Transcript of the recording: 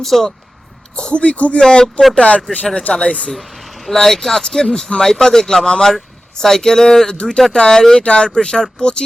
So খুবই খুবই অল্প টায়ার প্রেশারে চালাইছি। লাইক আজকে মাইপা দেখলাম আমার সাইকেলের দুইটা টায়ারে টায়ার প্রেশার 25।